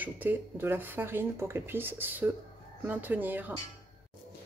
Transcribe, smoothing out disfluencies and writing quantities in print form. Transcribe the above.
Ajouter de la farine pour qu'elle puisse se maintenir.